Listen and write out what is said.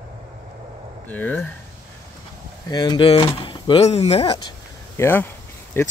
There. And but other than that, yeah, it's